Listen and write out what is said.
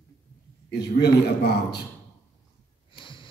Is really about.